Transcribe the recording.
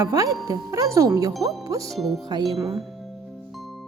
Давайте разом його послухаємо.